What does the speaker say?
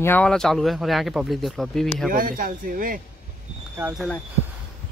यहाँ वाला चालू है और यहाँ की पब्लिक देख लो, अभी भी है पब्लिक।